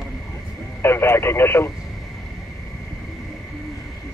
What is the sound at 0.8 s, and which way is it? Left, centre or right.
Speech, left.